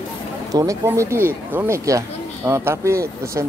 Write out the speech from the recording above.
Tunik apa midi? Tunik ya. Oh, tapi desain.